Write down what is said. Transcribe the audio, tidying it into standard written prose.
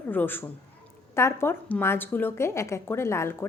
রসুন। তারপর মাছগুলোকে এক এক করে লাল করে।